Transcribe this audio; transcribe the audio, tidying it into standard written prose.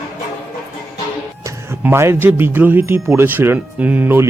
মায়ের যে বিগ্রহটি পড়েছিলেন নলি।